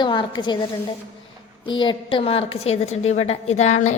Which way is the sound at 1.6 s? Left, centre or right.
Centre.